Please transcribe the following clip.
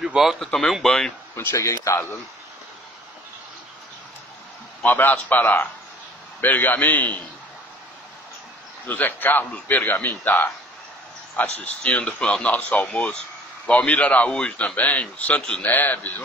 De volta, tomei um banho quando cheguei em casa, né? Um abraço para Bergamin, José Carlos Bergamin está assistindo ao nosso almoço. Valmir Araújo também, Santos Neves.